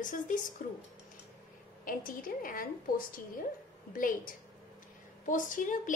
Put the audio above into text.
This is the screw, anterior and posterior blade. Posterior blade.